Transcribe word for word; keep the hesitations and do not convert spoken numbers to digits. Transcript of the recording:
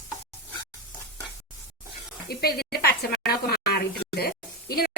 ഇപ്പൊ ഇതിന്റെ പച്ചമണമൊക്കെ മാറിയിട്ടുണ്ട്. ഇനി.